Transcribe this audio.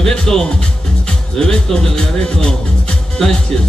Beto Melgarejo Sánchez.